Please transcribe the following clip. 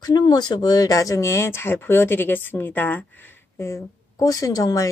크는 모습을 나중에 잘 보여드리겠습니다. 꽃은 정말